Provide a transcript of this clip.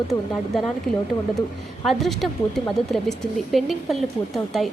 ఉన్నాడు. ధనానికి లోటు ఉండదు. అదృష్టం పూర్తి మద్దతు లభిస్తుంది. పెండింగ్ పనులు పూర్తవుతాయి.